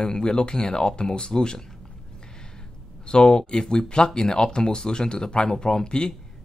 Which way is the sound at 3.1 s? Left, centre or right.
Left.